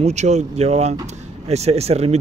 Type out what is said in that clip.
Mucho, llevaban ese ritmito.